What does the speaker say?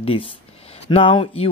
This. Now you